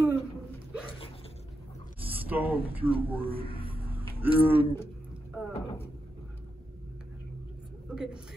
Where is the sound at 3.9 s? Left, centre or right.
Centre.